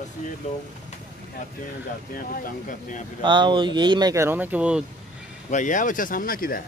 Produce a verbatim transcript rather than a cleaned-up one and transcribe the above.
बस ये लोग आते हैं, जाते हैं, फिर तंग करते हैं, फिर। हाँ, वो यही मैं कह रहा हूँ ना कि वो भैया, बच्चा सामना किधर है?